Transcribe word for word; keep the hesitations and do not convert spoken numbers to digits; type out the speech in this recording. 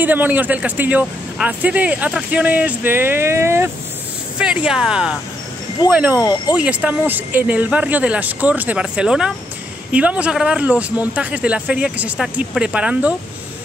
Demonios del Castillo a C D Atracciones de Feria. Bueno, hoy estamos en el barrio de Les Corts de Barcelona y vamos a grabar los montajes de la feria que se está aquí preparando.